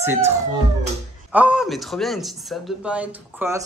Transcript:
C'est trop beau. Oh, mais trop bien, une petite salle de bain et tout quoi.